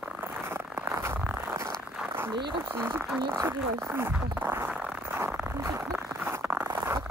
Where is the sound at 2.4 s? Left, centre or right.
Centre.